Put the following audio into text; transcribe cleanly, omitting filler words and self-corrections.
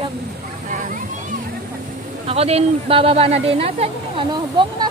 Ako din, bababa na din. Nasaan yung ano? Bong na.